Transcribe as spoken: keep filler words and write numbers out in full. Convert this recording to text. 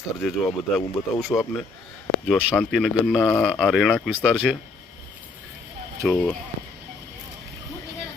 વિસ્તાર છે. જો આ બધા હું બતાવું છું આપને. જો શાંતિનગરના આ રહેણાંક વિસ્તાર છે. જો.